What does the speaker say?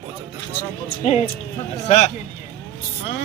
बहुत ज़बरदस्त।